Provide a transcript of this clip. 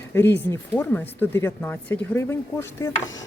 Різні форми, 119 гривень коштує.